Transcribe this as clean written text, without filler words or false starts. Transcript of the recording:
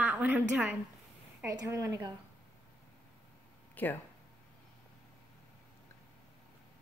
When I'm done. All right, tell me when to go. Go.